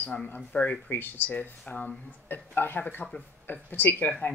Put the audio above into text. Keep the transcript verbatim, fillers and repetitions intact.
I'm, I'm very appreciative. Um, I have a couple of, of particular thanks.